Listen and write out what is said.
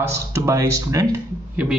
Asked by student, ये भी।